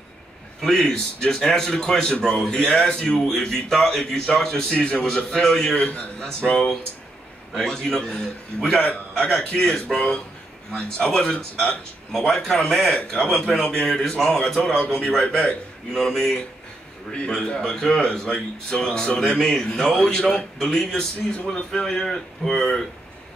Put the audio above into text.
Please, just answer the question, bro. He asked you if you thought your season was a failure, bro. Like, you know, I got kids, bro. My wife kind of mad 'cause I wasn't planning on being here this long. I told her I was gonna be right back. You know what I mean? But because like so that means no, you don't believe your season was a failure, or.